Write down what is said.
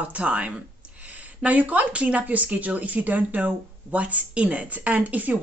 Time. Now, you can't clean up your schedule if you don't know what's in it. And if you